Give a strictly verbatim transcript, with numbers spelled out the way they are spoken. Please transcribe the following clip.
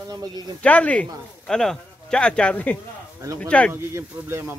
Ano magiging Charlie! Ano? Cha Charlie. Alam ko na Richard. Magiging problema.